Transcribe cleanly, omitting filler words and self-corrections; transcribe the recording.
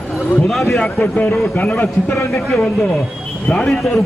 ಬುನಾದಿ ಹಾಕೊಟ್ಟವರು, ಕನ್ನಡ ಚಿತ್ರರಂಗಕ್ಕೆ ಒಂದು ದಾರಿ ತೋರು.